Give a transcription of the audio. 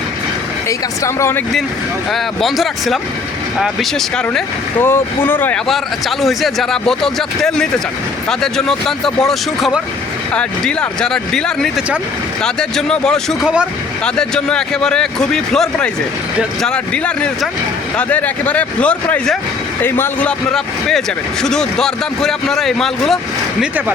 এই কাজটা আমরা অনেক দিন বন্ধ রাখছিলাম বিশেষ কারণে, তো পুনরায় আবার চালু হয়েছে। যারা বোতলজাত তেল নিতে চান তাদের জন্য অত্যন্ত বড় সুখবর। আর ডিলার, যারা ডিলার নিতে চান তাদের জন্য বড় সুখবর, তাদের জন্য একেবারে খুবই ফ্লোর প্রাইসে, যারা ডিলার নিতে চান তাদের একেবারে ফ্লোর প্রাইসে এই মালগুলো আপনারা পেয়ে যাবেন। শুধু দরদাম করে আপনারা এই মালগুলো নিতে পারেন।